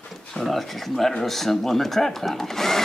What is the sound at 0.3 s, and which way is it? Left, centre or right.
Speech, centre.